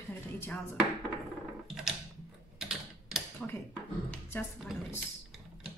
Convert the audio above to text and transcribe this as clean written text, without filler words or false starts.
Connect each other. Okay, just like this.